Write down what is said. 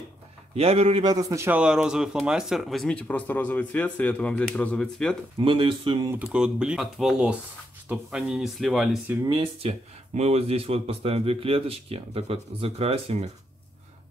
Я беру, ребята, сначала розовый фломастер. Возьмите просто розовый цвет, советую вам взять розовый цвет. Мы нарисуем ему такой вот блик от волос, чтобы они не сливались все вместе. Мы вот здесь вот поставим две клеточки, вот так вот закрасим их.